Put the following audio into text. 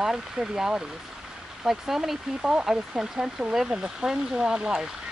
Lot of trivialities. Like so many people, I was content to live in the fringe around life.